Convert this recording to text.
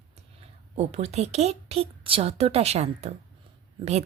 ওপর থেকে ঠিক যতটা শান্ত, ভেতর।